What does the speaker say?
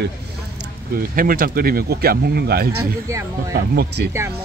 그 해물탕 끓이면 꽃게 안 먹는 거 알지? 아, 꽃게 안 먹어요. 안 먹지. 절대 안.